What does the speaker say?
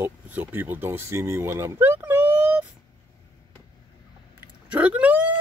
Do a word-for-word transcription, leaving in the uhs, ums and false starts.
So people don't see me when I'm jerking off. Jerking off.